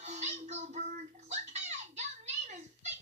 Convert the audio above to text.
Finkelberg? What kind of dumb name is